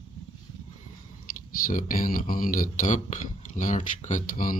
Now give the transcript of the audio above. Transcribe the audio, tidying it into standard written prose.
So N on the top, large cut on